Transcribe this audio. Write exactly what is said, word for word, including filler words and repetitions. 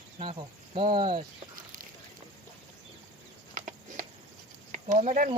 નાખો બસ. ટોમેટા.